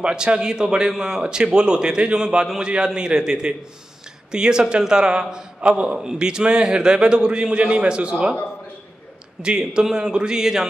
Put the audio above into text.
अच्छा गीत और बड़े अच्छे बोल होते थे जो मैं बाद में मुझे याद नहीं रहते थे। तो ये सब चलता रहा। अब बीच में हृदय पे तो गुरुजी मुझे नहीं महसूस हुआ जी। तो मैं गुरुजी ये जानना।